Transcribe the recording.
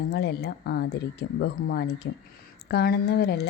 ജനങ്ങളെല്ലാം ആദരിക്കും, ബഹുമാനിക്കും. കാണുന്നവരെല്ലാം.